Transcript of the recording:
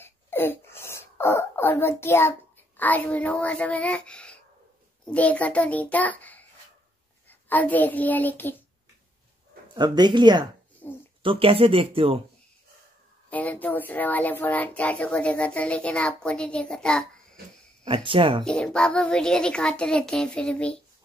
और बाकी आप आज मिला हूँ, वैसे मैंने देखा तो नहीं था, अब देख लिया। लेकिन अब देख लिया तो कैसे देखते हो? मैंने दूसरे वाले फरहान चाचा को देखा था, लेकिन आपको नहीं देखा था। अच्छा। लेकिन पापा वीडियो दिखाते रहते हैं फिर भी।